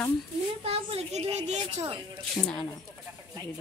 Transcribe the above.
কি ধুয়ে দিয়েছো? না না।